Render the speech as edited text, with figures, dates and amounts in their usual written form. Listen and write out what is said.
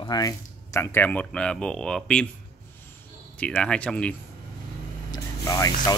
2 tặng kèm một bộ pin trị giá 200.000, bảo hành 6.